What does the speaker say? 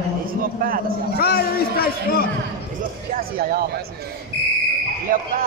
Ei sillä oo päätä siellä. Ei sillä oo käsiä jalkoja. Sillä ei oo.